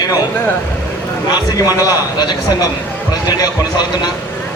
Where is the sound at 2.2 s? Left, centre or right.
Left.